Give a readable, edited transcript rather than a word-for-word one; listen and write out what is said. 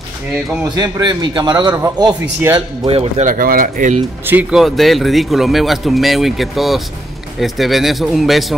Como siempre, mi camarógrafo oficial, voy a voltear la cámara, el chico del ridículo, Aston Mewin, que todos ven eso, un beso.